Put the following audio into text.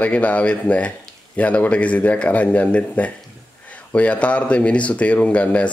අරගෙන ආවෙත් නෑ. යනකොට කිසි දෙයක් අරන් යන්නෙත් නෑ. ඔය යථාර්ථය මිනිස්සු තේරුම් ගන්න නෑ.